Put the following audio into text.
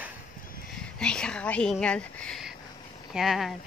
Ay, kakahingal. Yan.